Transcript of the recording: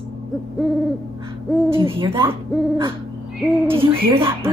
Do you hear that? Did you hear that bird?